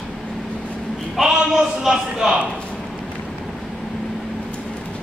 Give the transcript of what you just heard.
He almost lost it all.